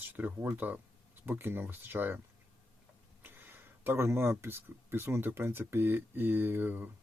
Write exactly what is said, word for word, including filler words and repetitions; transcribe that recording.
чотири вольта спокійно вистачає. Також можна підсунути, в принципі, і.